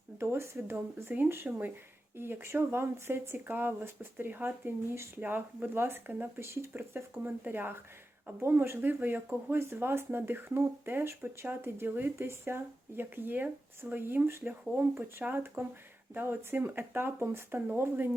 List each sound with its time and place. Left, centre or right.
0.2 s speech: right
1.1 s speech: right
6.4 s speech: right